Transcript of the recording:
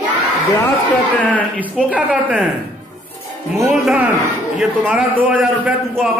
ब्याज कहते हैं। इसको क्या कहते हैं? मूलधन। ये तुम्हारा 2000 रुपया तुमको।